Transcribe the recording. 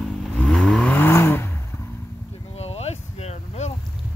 Getting a little icy there in the middle.